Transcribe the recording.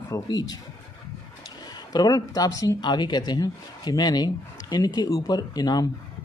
Rupees. Prabal Pratap Singh आगे कहते हैं कि मैंने इनके ऊपर इनाम।